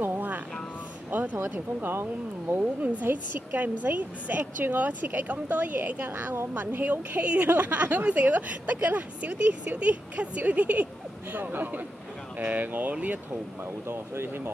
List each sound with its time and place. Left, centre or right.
0.0 s music: right
1.1 s a sound: right
2.6 s a woman's voice: right
3.1 s a woman's voice: right
13.7 s speech: right